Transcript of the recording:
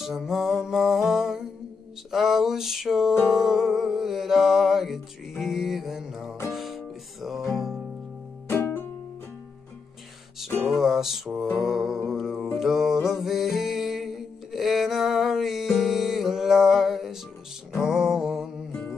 Summer months, I was sure that I get driven out with thought. So I swallowed all of it, and I realized there was no one.